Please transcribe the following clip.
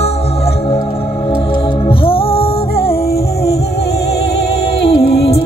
हो गई।